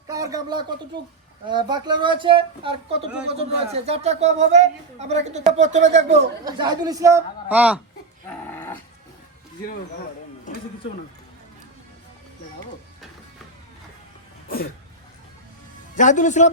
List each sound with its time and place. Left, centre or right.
0.1 s a man's voice: centre
8.3 s livestock: centre
14.4 s sneeze: left
16.0 s a man's voice: left